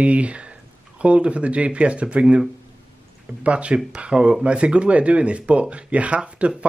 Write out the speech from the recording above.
The holder for the GPS to bring the battery power up. Now it's a good way of doing this, but you have to